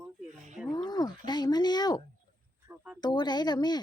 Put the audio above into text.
โอ้ ได้มาแล้ว โตใดแล้วแม่